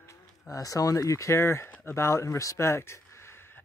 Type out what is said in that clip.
Someone that you care about and respect.